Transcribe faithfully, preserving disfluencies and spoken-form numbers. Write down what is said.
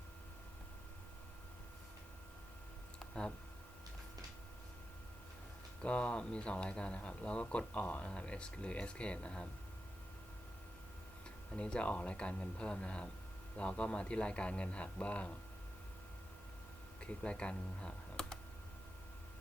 ครับ ก็มี สอง รายการนะครับ เราก็กดออกนะครับ S หรือ escape นะครับ อันนี้จะออกรายการเงินเพิ่มนะครับ เราก็มาที่รายการเงินหักบ้าง คลิกรายการเงินหักครับ